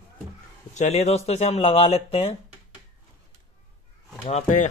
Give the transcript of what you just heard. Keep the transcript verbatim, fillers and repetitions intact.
तो चलिए दोस्तों इसे हम लगा लेते हैं। यहाँ पे।